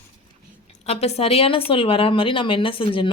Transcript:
அப்போ சரியான சொல் வரா மாதிரி நம்ம என்ன செஞ்சிடணும்?